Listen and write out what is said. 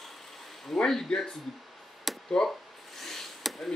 And when you get to the top, let me